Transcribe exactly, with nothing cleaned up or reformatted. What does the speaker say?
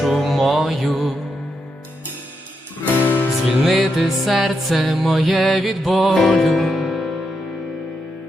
Мою, звільнити серце моє від болю.